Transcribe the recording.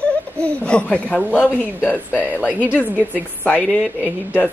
Oh my God, I love when he does that. Like, he just gets excited and he does.